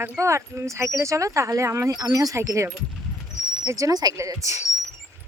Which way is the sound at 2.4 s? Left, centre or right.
Right.